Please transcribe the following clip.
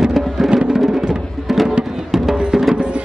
(no speech)